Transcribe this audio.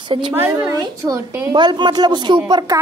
सच में? छोटे. बल्ब मतलब उसके ऊपर.